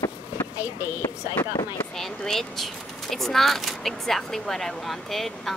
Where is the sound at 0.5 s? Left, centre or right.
Right.